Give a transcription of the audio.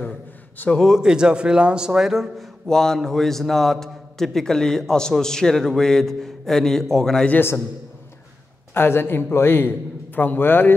So who is a freelance writer? One who is not typically associated with any organization as an employee. From where